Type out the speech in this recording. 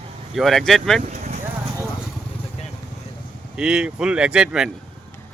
Your excitement, ఈ full excitement.